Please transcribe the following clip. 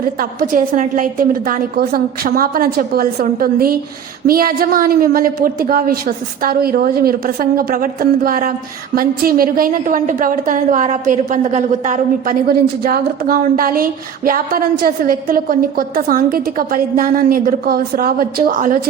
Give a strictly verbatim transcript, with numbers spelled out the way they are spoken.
తప్పు చేసినట్లయితే మీరు దానికోసం క్షమాపణ చెప్పవలసి ఉంటుంది. మీ యజమాని మిమ్మల్ని పూర్తిగా విశ్వసిస్తారు. ఈరోజు మీరు ప్రసంగ ప్రవర్తన ద్వారా, మంచి మెరుగైనటువంటి ప్రవర్తన ద్వారా పేరు పొందగలుగుతారు. మీ పని గురించి జాగ్రత్తగా ఉండాలి. వ్యాపారం చేసే వ్యక్తులు కొన్ని కొత్త సాంకేతిక పరిజ్ఞానాన్ని ఎదుర్కోవాల్సి రావచ్చు. ఆలోచి.